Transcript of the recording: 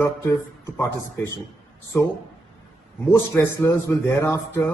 To participation. So, most wrestlers will thereafter